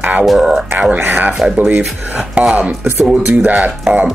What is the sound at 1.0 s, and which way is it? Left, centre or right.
Speech, right.